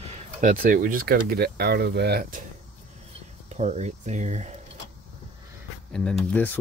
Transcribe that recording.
That's it. We just got to get it out of that part right there. And then this